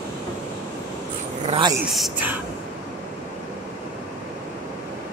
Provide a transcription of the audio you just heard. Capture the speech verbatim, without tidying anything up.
Christ.